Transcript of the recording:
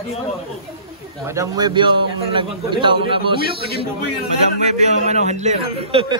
Madam Web yung nagbitaw mga boss. Madam Web yung ano, handler.